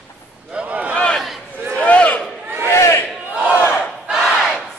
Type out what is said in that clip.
1, 2, 3, 4, 5.